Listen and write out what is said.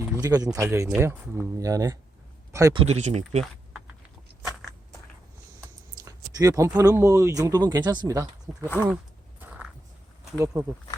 유리가 좀 달려 있네요. 이 안에 파이프들이 좀 있고요. 뒤에 범퍼는 뭐 이 정도면 괜찮습니다. 상태가. No problem.